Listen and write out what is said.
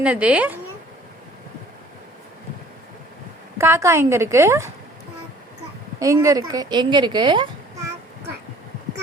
என்னது? காக்கா எங்க இருக்கு? எங்க இருக்கு? எங்க இருக்கு?